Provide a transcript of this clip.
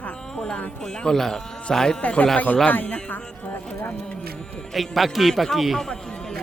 โคลาโคล่า ก็ละสาย แต่ โคลาคอลัม แต่ไปไกลนะคะ ไอ้ปากีปากี เข้าปากีไปแล้ว